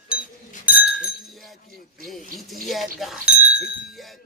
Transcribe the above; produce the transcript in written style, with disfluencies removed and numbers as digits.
Hiti yɛ ke be, hiti yɛ ga, hiti yɛ.